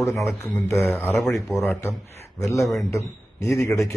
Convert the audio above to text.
நடக்கும் இந்த அறவழி போராட்டம் வெல்ல வேண்டும், நீதி கிடைக்க.